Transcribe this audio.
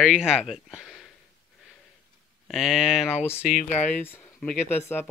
There you have it. And I will see you guys. Let me get this up.